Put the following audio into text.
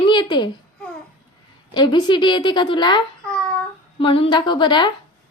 येते? ABCD येते का तुला? म्हणून दाखव बरं.